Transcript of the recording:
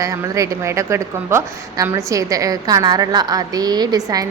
നമ്മൾ റെഡിമെയ്ഡൊക്കെ എടുക്കുമ്പോൾ നമ്മൾ ചെയ്ത് കാണാറുള്ള അതേ ഡിസൈൻ.